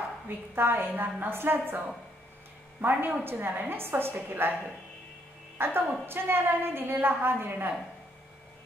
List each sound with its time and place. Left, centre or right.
0.6 s a woman's voice: right
2.8 s a woman's voice: right
5.6 s a woman's voice: right